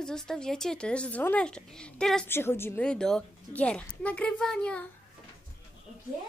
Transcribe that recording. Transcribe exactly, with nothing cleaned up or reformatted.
Zostawiacie też dzwoneczek. Teraz przechodzimy do gier. Nagrywania. Gier?